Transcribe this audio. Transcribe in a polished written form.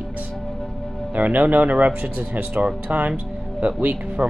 There are no known eruptions in historic times, but weak